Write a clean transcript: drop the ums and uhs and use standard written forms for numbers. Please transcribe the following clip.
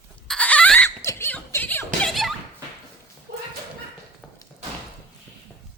Aa, geliyor, geliyor, geliyor.